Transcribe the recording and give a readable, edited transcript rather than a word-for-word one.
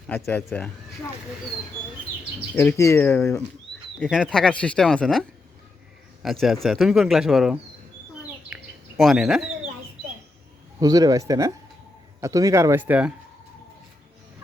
আচ্ছা আচ্ছা, এর কি এখানে থাকার সিস্টেম আছে না? আচ্ছা আচ্ছা, তুমি কোন ক্লাসে পড়ো? ওয়ানে না? হুজুরে বাঁচতে না? আর তুমি কার বাঁচতে?